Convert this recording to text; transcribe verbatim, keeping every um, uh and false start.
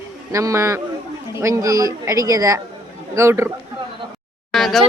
ನಮ್ಮ ಒಂಜಿ ಅಡಿಗೆದ ಗೌಡ್ರು. ಗೌ.